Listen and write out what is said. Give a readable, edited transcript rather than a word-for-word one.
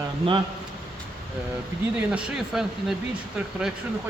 Підійде і на шифенг, і на більші трактора. Якщо не хочете.